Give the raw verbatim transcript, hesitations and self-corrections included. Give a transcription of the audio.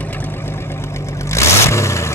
(no speech)